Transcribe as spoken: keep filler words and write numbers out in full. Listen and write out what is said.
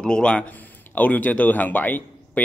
Lô loa audio center hàng bãi.